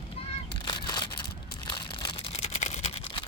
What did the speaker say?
(no speech)